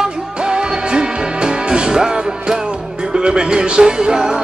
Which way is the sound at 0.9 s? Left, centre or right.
Right.